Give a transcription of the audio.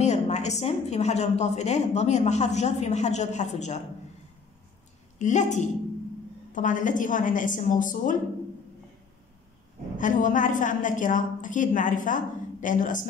مع اسم في محل جر مضاف إليه، ضمير مع حرف جر في محل جر بحرف الجر. التي، طبعا التي هون عندنا اسم موصول، هل هو معرفة أم نكرة؟ أكيد معرفة، لأنه الأسماء.